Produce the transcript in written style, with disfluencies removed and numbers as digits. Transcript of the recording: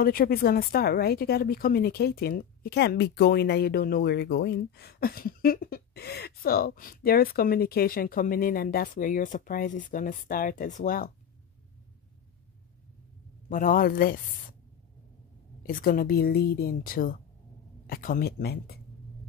The trip is going to start, right? You got to be communicating. You can't be going and you don't know where you're going. So there is communication coming in, and that's where your surprise is going to start as well. But all this is going to be leading to a commitment.